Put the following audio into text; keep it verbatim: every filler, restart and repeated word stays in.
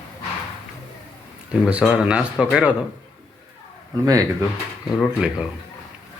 કેમ કે સવારે નાસ્તો કર્યો હતો, પણ મેં કીધું રોટલી ખાઉં.